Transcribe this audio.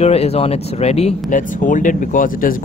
Is on its ready. Let's hold it because it is